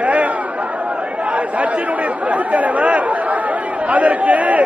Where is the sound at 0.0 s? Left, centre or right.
Right.